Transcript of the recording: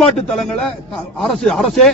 வழிபாட்டு தலங்களை அரசே.